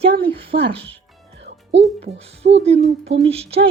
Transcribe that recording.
Капустяний фарш. У посудину поміщаю.